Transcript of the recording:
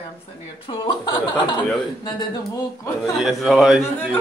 Ja se nije čulo. Na tatu, jeli? Na dedu Vuku. Nije zvala isti.